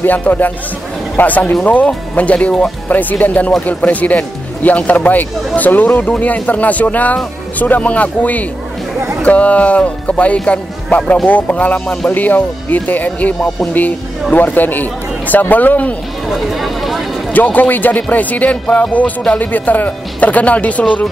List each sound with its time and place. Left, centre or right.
0.0 s speech: left
14.3 s speech: left
16.3 s speech: centre
17.3 s speech: left